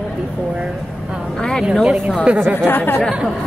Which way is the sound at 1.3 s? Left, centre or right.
Centre.